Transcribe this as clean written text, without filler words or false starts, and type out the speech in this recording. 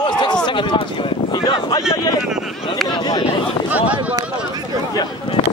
Always takes a second touch. He does. Oh, yeah. Yeah.